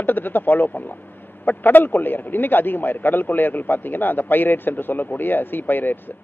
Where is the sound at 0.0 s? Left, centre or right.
Left.